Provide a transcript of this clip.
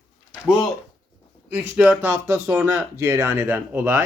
Bu 3-4 hafta sonra cereyan eden olay.